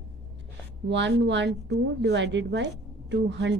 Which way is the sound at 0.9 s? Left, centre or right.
Right.